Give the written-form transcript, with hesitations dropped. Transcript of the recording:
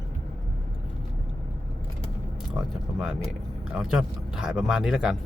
ก็จะประมาณนี้ เอาจอดถ่ายประมาณนี้แล้วกัน